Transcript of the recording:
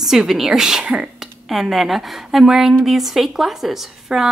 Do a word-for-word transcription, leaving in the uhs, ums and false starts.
souvenir shirt. And then uh, I'm wearing these fake glasses from